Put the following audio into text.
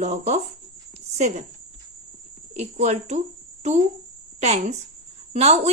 Log of 7 equal to 2 times. Now we